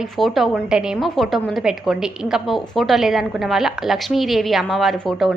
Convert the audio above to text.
Photo ఉంటేనేమో photo ముందు పెట్టుకోండి. ఇంకా ఫోటో లేదనుకున్న వాళ్ళు లక్ష్మీదేవి అమ్మవారి ఫోటో.